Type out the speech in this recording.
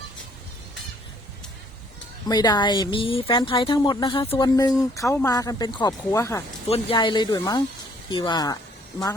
ไม่ได้มีแฟนไทยทั้งหมดนะคะ ส่วนหนึ่งเขามากันเป็นครอบครัวค่ะ ส่วนใหญ่เลยด้วยมั้งที่ว่ามา